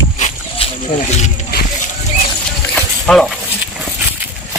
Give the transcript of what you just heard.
હાલો.